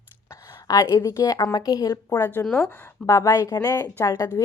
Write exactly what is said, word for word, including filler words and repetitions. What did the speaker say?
আর এদিকে আমাকে হেল্প করার জন্য বাবা এখানে চালটা ধুয়ে।